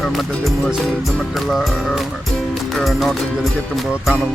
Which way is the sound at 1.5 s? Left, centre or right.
Centre.